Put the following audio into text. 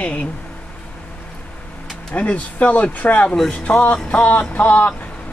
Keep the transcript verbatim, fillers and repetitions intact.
And his fellow travelers talk, talk, talk.